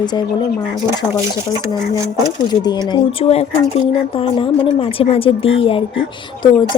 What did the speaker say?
যায় বলে মা এখন সকাল সকাল স্নান ধান করে পুজো দিয়ে নেয়। পুজো এখন দিই না তা না, মানে মাঝে মাঝে দিই আর কি। তো।